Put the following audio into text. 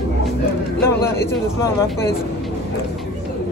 No, I'm gonna eat with a smile on my face.